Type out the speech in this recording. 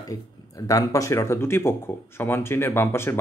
ডান পাশের অর্থাৎ দুটি পক্ষ সমান চিহ্নের বাম পাশের।